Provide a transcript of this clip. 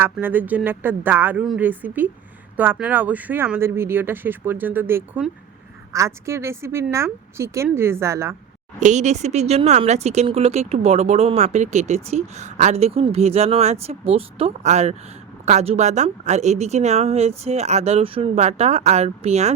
আপনাদের জন্য একটা দারুণ রেসিপি। তো আপনারা অবশ্যই আমাদের ভিডিওটা শেষ পর্যন্ত দেখুন। আজকের রেসিপির নাম চিকেন রেজালা। এই রেসিপির জন্য আমরা চিকেনগুলোকে একটু বড় বড় মাপের কেটেছি। আর দেখুন ভেজানো আছে পোস্ত আর কাজু বাদাম, আর এদিকে নেওয়া হয়েছে আদা রসুন বাটা আর পেঁয়াজ।